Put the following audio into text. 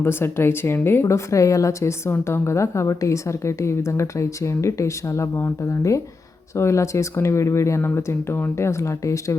Compulsory try చేయండి. ఇప్పుడు fry అలా చేస్తూ ఉంటాం కదా, కాబట్టి ఈసారికి అయితే ఈ విధంగా ట్రై చేయండి, టేస్ట్ చాలా బాగుంటుందండి. సో ఇలా చేసుకుని వేడి వేడి అన్నంలో తింటూ ఉంటే అసలు ఆ టేస్ట్.